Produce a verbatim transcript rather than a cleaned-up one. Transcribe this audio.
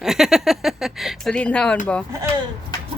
สุรินทร์เฮาหั่นบ่ เออ.